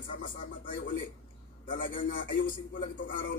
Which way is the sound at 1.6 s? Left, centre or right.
Left.